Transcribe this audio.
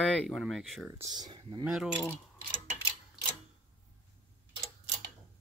Alright, you want to make sure it's in the middle.